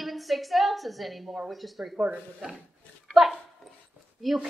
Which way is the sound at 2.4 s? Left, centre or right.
Centre.